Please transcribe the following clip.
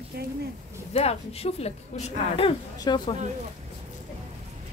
ذا نشوف لك واش قاعد. شوفوا هنا.